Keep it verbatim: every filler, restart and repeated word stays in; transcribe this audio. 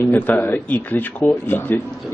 Это и Кличко, и